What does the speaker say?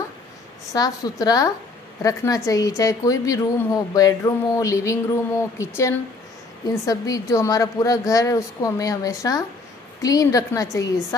साफ सुथरा रखना चाहिए, चाहे कोई भी रूम हो, बेडरूम हो, लिविंग रूम हो, किचन, इन सब भी जो हमारा पूरा घर है उसको हमें हमेशा क्लीन रखना चाहिए।